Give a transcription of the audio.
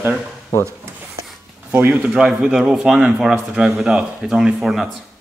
What? For you to drive with the roof on and for us to drive without. It's only 4 knots.